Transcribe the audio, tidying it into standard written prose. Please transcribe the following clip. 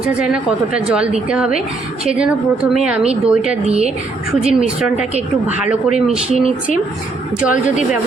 বোঝা যায় না কতটা জল দিতে হবে, সেজন্য প্রথমে আমি দইটা দিয়ে সুজির মিশ্রণটাকে একটু ভালো করে মিশিয়ে নিচ্ছি। জল যদি ব্যবহার